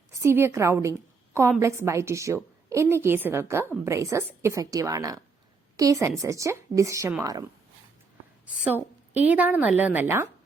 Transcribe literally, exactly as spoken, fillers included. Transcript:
Severe crowding, complex bite issue എന്നീ കേസുകൾക്ക് braces effective ആണ്. Case അനുസരിച്ച് ഡിസിഷൻ മാറും. സോ ഏതാണ് നല്ലതെന്നല്ല.